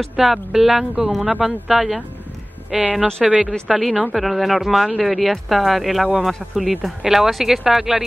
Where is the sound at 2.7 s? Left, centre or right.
Right.